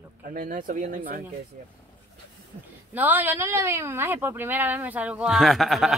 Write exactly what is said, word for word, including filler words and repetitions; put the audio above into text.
Al menos eso vi una imagen que decía. No, yo no le vi imagen, por primera vez me saludó a, me saludó.